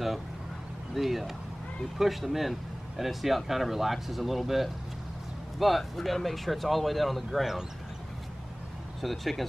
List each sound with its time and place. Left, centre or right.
0.9 s speech: centre
9.0 s speech: centre